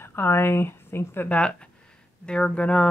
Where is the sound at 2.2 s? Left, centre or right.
Centre.